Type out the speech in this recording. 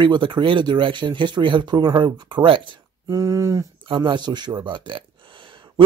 With a creative direction, history has proven her correct. I'm not so sure about that. We